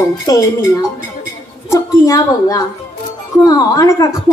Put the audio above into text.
第一名，足惊无啊？看吼，按呢共看。